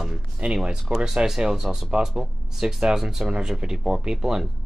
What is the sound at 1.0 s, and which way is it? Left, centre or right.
Speech, centre.